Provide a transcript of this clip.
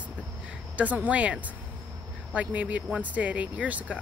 It doesn't land like maybe it once did 8 years ago.